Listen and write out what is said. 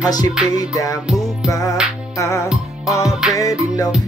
How she be that move, I already know.